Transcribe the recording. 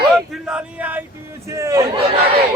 వర్ధిల్లాలి ఏఐటియుసి.